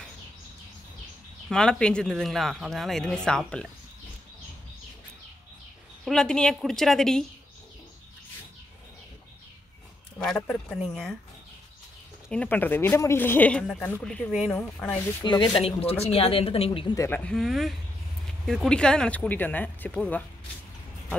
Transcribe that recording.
மழை பெஞ்சிருந்ததுங்களா, அதனால் எதுவுமே சாப்பிடல. ஃபுல்லாக தண்ணியாக குடிச்சிடாதடி. வடப்பருப்பு தண்ணிங்க. என்ன பண்ணுறது, விட முடியலையே. அந்த கண்ணுக்குட்டிக்கு வேணும், ஆனால் இது இதுவே தண்ணி குடிச்சிச்சு. நீ அதை எந்த தண்ணி குடிக்குன்னு தெரியல. இது குடிக்காத நினச்சி கூட்டிகிட்டு வந்தேன். சரி போதுவா.